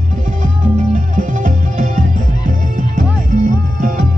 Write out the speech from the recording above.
(no speech)